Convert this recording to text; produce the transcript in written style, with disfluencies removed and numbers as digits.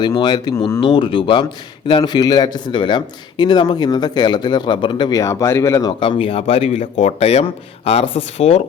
13,300 രൂപ. ഇതാണ് ഫീൽഡ് ലാറ്റക്സിന്റെ വില. ഇനി നമുക്ക് ഇന്നത്തെ കേരളത്തിലെ റബ്ബറിന്റെ വ്യാപാരി വില നോക്കാം. വ്യാപാരി വില കോട്ടയം RSS 4.